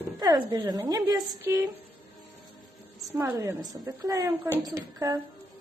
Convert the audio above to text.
Teraz bierzemy niebieski, smarujemy sobie klejem końcówkę.